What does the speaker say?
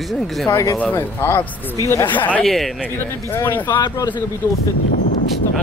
These niggas ain't on my level. Pops, dude. Speed limit be, oh, yeah, nigga. Speed limit be 25, bro. This nigga be doing 50.